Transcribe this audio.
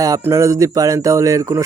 আপনারা যদি পারেন তাহলে এর কোনো।